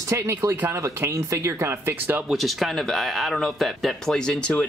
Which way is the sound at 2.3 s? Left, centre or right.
Centre.